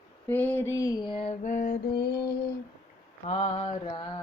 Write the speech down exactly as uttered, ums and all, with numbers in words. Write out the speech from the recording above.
பெரியவரே ஆரா.